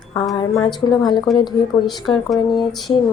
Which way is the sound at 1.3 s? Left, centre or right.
Centre.